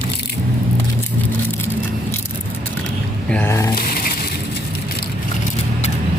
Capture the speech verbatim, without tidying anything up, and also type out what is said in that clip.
Yan.